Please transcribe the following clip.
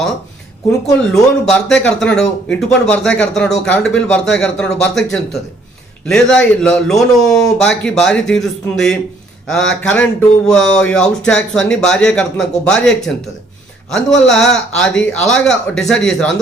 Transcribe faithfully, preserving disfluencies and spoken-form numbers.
కొనుక్కొని లోన్ భర్తే కడుతున్నాడు, ఇంటి పన్ను భర్తే కడుతున్నాడు, కరెంటు బిల్లు భర్తే కడుతున్నాడు, భర్తకి చెందుతుంది. లేదా ఈ లో- లోను బాకీ భార్య తీరుస్తుంది, ఆ, కరెంటు, ఆ, హౌస్ ట్యాక్స్ అన్నీ భార్య కడుతుంది, భార్యకి చెందుతుంది. అందువల్ల అది అలాగా డిసైడ్ చేశారు. అందు.